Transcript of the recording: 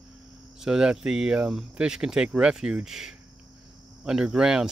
so that the fish can take refuge underground.